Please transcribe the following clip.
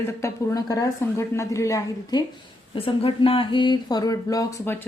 तक्ता पूर्ण करा. संघटना दिलेल्या आहे तिथे. संघटना आहे फॉरवर्ड ब्लॉक, सुभाष.